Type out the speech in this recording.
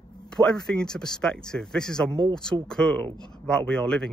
Put everything into perspective. This is a mortal coil that we are living